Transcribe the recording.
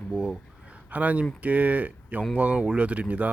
뭐 하나님께 영광을 올려드립니다.